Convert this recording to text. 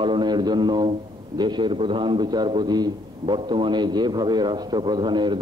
পালনের জন্য দেশের প্রধান বিচারপতি বর্তমানে যেভাবে রাষ্ট্রপ্রধানের।